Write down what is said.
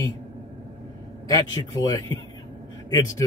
At Chick-fil-A. It's